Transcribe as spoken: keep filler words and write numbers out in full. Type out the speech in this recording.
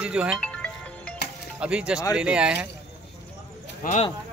जी जो हैं अभी जस्ट लेने आए हैं। हाँ।